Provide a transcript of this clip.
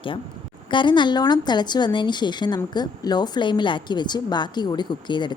കറി നല്ലോണം തിളച്ച് വന്നതിന് ശേഷം നമുക്ക് ലോ ഫ്ലെയിമിലാക്കി വെച്ച് ബാക്കി കൂടി കുക്ക് ചെയ്തെടുക്കാം.